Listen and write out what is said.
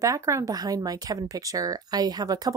Background behind my Kevin picture, I have a couple